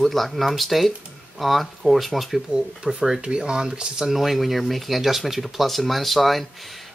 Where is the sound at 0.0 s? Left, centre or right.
Centre.